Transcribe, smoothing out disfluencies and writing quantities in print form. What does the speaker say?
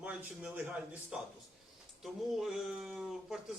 Маючи нелегальний статус. Тому партизани.